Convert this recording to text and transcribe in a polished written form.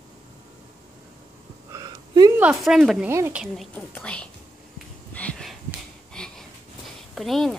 Maybe my friend Banana can make me play. Banana.